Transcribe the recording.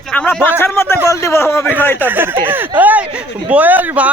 আমরা পাঁচের মধ্যে গোল দিব অবিবাহিতদেরকে। এই বয়স।